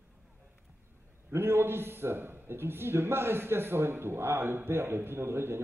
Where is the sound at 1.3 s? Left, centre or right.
Right.